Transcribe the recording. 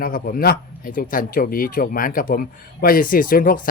นาะครับผมเนาะให้ทุกท่านโชคดีโชคหมานครับผมว่าจะซื้อ